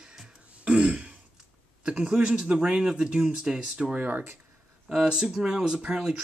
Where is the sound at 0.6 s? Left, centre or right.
Right.